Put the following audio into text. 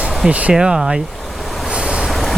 വിഷയമായി.